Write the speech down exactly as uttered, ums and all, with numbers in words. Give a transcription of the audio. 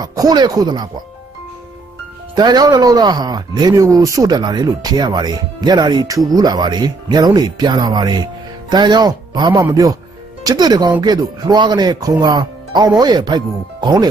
ခိုးလဲခိုးသလားကွာ။တန်ချောင်းနှလုံးသားဟာလေမျိုးကိုစွတ်တက်လာတယ်လို့ထင်ရပါတယ်။မျက်နှာတွေထူဘူးလာပါတယ်။မျက်လုံးတွေပြာလာပါတယ်။တန်ချောင်းဘာမှမပြော ကျစ်တဲ့တကောင်ကဲ့သို့လွှားကနေခုံကအောင်မောရဲ့ဘိုက်ကိုခေါင်းနဲ့